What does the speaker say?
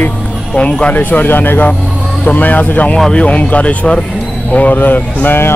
ओमकारेश्वर जाने का, तो मैं यहाँ से जाऊँगा अभी ओमकारेश्वर। और मैं।